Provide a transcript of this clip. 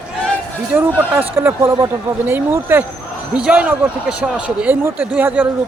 ভিডিওর উপর টাচ করলে ফলো বাটন পাবেন। এই মুহূর্তে বিজয়নগর থেকে সরাসরি এই মুহূর্তে 2000-এর।